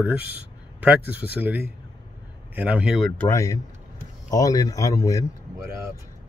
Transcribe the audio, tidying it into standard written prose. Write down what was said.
Practice facility, and I'm here with Brian, all in Autumn Wind. What up?